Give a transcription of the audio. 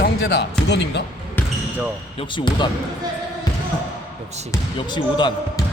황제다. 조던인가? 인정. 역시 5단. 역시. 역시 5단.